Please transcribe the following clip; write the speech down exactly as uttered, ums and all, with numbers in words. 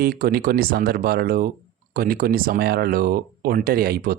కొన్ని కొన్ని సందర్భాలలో, కొన్ని కొన్ని సమయాలలో ఒంటరి అయిపోతుంది.